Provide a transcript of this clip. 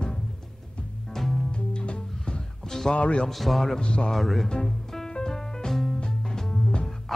I'm sorry, I'm sorry, I'm sorry.